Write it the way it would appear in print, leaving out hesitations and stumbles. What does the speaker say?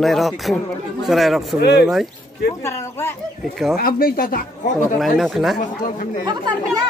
Nai rok, chwrai rok sumnai. Iko. Rok nai nang khna.